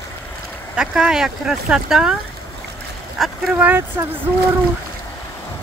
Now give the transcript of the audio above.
Такая красота открывается взору.